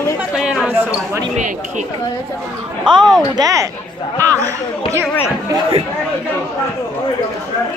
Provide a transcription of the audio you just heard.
Playing on some Bloody Man kick. Oh, that. Ah, get ready.